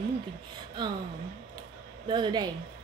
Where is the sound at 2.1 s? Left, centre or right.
Centre.